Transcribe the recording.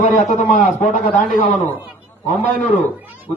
ಬಾರಿ ಅತ್ಯುತ್ತಮ ಸ್ಫೋಟಕ ದಾಂಡಿಗಾವನು 900.